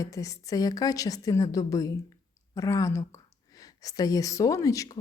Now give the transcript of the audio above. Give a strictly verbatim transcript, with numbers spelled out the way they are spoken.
Це яка частина доби? Ранок. Встає сонечко.